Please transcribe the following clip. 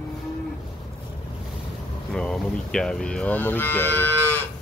No, ma mi chiavi, oh, ma mi chiavi.